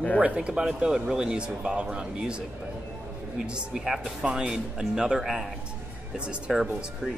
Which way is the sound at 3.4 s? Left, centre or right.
Centre.